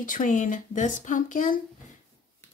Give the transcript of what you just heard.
Between this pumpkin